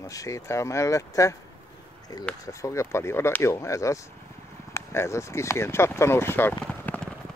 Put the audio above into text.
Sétál mellette, illetve fogja Pali oda. Jó, ez az. Ez az kis ilyen csattanóssal.